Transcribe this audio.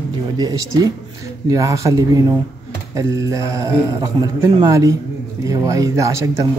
اللي هو DHT، اللي راح اخلي بينه رقم ال pin مالي اللي هو A11. أقدر.